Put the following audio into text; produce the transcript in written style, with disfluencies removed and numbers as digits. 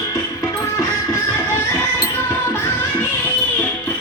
तुम्हा काजळ शोभा देई.